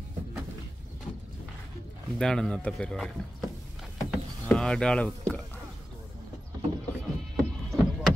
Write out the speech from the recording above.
ഇതാണ് ഇന്നത്തെ പരിപാടി, ആടാളെ വിൽക്കുക.